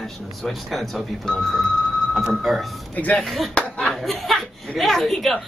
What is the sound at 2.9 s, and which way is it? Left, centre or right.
Speech, left.